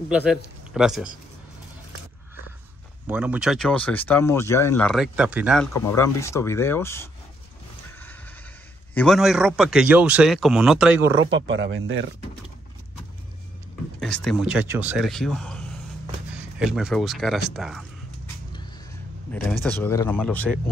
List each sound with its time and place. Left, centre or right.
0.1 s speech: centre
3.1 s speech: centre
5.7 s speech: centre
8.9 s speech: centre
11.2 s speech: right
13.9 s speech: centre
19.3 s speech: centre